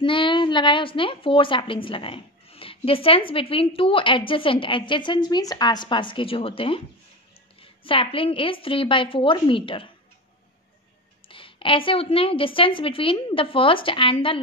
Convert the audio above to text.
लगाए उसने? 4 सैपलिंग्स लगाए। Distance between two adjacent, adjacent means आसपास के जो होते हैं, sapling is 3/4 metre. ऐसे उतने distance between the first and the